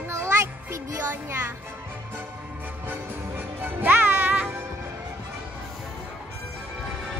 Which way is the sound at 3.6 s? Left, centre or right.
Right.